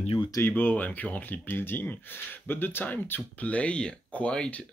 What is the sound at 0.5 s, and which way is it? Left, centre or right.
Speech, left.